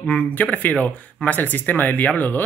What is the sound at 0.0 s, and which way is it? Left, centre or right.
Speech, left.